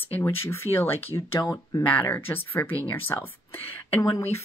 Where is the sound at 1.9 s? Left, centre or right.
Left.